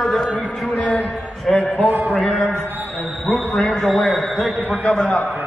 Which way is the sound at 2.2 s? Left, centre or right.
Centre.